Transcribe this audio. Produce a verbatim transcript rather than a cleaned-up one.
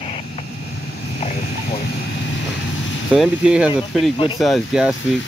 So M B T A has a pretty good sized gas leak.